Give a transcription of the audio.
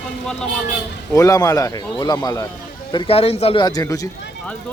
ओला माल आहे, ओला माल आहे. तरी काय रेंज चालू आहे आज झेंडूची? आज.